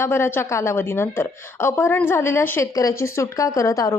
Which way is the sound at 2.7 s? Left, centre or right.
Left.